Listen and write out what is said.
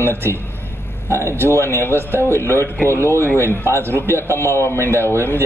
નથી. જુવાની અવસ્થા હોય, લોટકો લોહી હોય ને 5 રૂપિયા કમાવા માંડ્યા હોય, સમજ્યા?